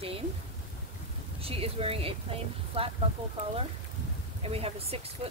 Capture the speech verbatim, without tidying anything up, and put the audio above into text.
Jane. She is wearing a plain flat buckle collar, and we have a six foot.